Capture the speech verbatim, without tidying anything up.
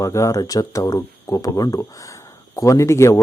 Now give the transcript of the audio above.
ರಜತ್ ಅವರು ಕೋಪಗೊಂಡು ನಿನಗೆ.